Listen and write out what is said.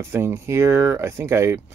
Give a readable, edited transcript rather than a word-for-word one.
Thing here, I think I